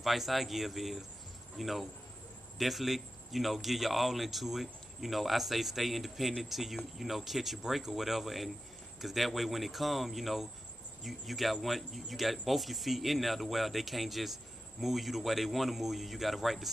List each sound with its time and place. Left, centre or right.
0.0 s speech: centre